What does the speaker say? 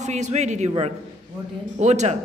Office, where did you work? Hotel. Hotel.